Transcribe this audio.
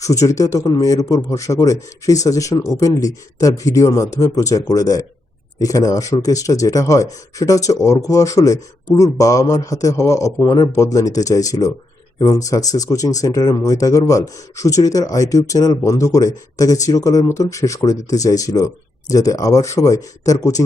সুচরিতা তখন মেয়ের উপর ভরসা করে সেই সাজেশন ওপেনলি তার ভিডিওর মাধ্যমে প্রচার করে দেয়। এখানে আসল কেসটা যেটা হয় সেটা হচ্ছে অর্ঘ্য আসলে পুলুর বাবা মার হাতে হওয়া অপমানের বদলা নিতে চাইছিল এবং সাকসেস কোচিং সেন্টারের মোহিত আগরওয়াল সুচরিতার আইটিউব চ্যানেল বন্ধ করে তাকে চিরকালের মতন শেষ করে দিতে চাইছিল, যাতে আবার সবাই তার কোচিং।